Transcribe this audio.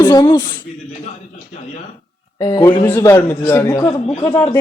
Omuz. Golümüzü vermediler ya. İşte bu kadar.